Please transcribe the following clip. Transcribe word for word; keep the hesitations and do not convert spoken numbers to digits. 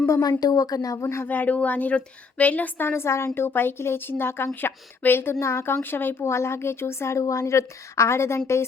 అంటూ ఒక నవ్వు నవ్వాడు అనిరుద్. వెళ్ళొస్తాను సార్ అంటూ పైకి లేచింది ఆకాంక్ష. వెళ్తున్న ఆకాంక్ష వైపు అలాగే చూశాడు అనిరుద్. ఆడదంటే.